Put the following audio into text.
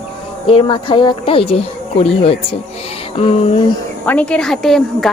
এর মাথায়ও একটা ওই যে কড়ি হয়েছে। অনেকের হাতে।